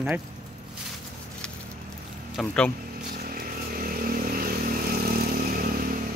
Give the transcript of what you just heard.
Hết. Tầm trung.